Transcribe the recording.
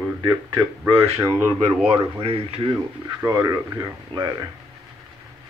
We'll dip tip brush in a little bit of water if we need to. We'll get started up here on the ladder.